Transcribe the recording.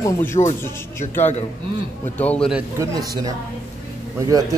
One was yours, it's Chicago, with all of that goodness in it. We got